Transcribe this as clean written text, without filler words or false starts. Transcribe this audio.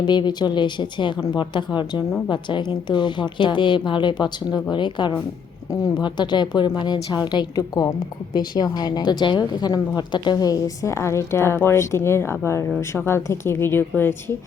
Baby চলে এসেছে এখন ভর্তা খাওয়ার জন্য। বাচ্চারা কিন্তু ভর্তা খেতে ভালোই পছন্দ করে, কারণ ভর্তাটার পরিমাণে ঝালটা একটু কম, খুব বেশিও হয় না। তো যাই হোক, এখানে ভর্তাটা হয়ে গেছে। আর এটা পরের দিনের আবার সকাল থেকে ভিডিও করেছি।